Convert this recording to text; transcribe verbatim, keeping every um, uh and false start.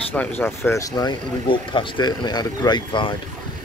Last night was our first night and we walked past it and it had a great vibe.